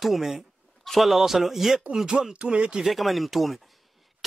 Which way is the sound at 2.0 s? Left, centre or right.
Centre.